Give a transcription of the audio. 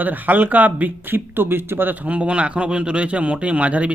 হালকা বিক্ষিপ্ত বৃষ্টিপাতের সম্ভাবনা এখনও পর্যন্ত রয়েছে, মোটেই মাঝারি।